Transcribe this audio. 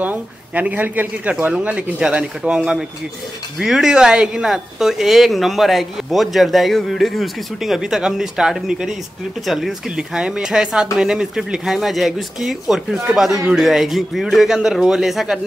यानी कि हल्की हल्की कटवा लूंगा, लेकिन ज़्यादा नहीं कटवाऊंगा मैं, क्योंकि वीडियो आएगी ना तो एक नंबर आएगी, बहुत जल्द आएगी वीडियो की। उसकी शूटिंग अभी तक हमने स्टार्ट भी नहीं करी, स्क्रिप्ट चल रही है उसकी लिखाई में, 6-7 महीने में स्क्रिप्ट लिखाई में आ जाएगी उसकी, और फिर उसके बाद वो वीडियो आएगी। वीडियो के अंदर रोल ऐसा करने।